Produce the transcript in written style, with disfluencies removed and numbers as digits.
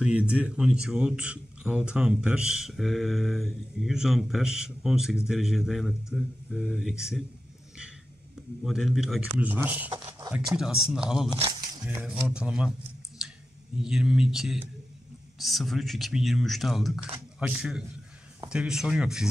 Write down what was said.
7 12 volt 6 amper, 100 amper, 18 dereceye dayanıklı, eksi model bir akümüz var. Aküyü de aslında alalım. Ortalama 22.03.2023'te aldık. Aküde bir sorun yok.